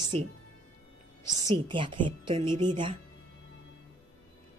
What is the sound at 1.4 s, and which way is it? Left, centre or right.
Speech, centre.